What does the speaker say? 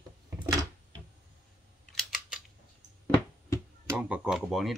ต้องประกอบกระบอกนี้